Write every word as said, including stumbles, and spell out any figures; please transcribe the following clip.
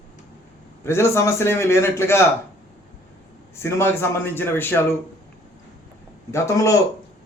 ప్రజల సమస్యలేమీ లేనట్లుగా సినిమాకి సంబంధించిన విషయాలు, గతంలో.